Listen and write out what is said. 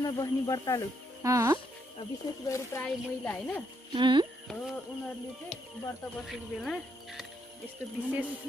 बस्ने व्रतालु, विशेष गरी प्राय महिला हैन, हो उनीहरूले चाहिँ व्रत बसेको बेला यस्तो विशेष।